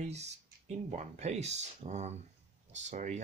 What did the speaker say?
He's in one piece. So